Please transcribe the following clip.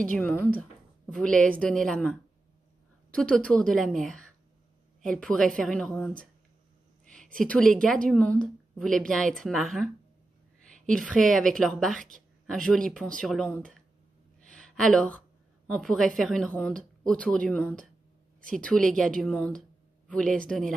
Du monde voulaient se donner la main, tout autour de la mer, elles pourraient faire une ronde. Si tous les gars du monde voulaient bien être marins, ils feraient avec leur barque un joli pont sur l'onde. Alors, on pourrait faire une ronde autour du monde, si tous les gars du monde voulaient se donner la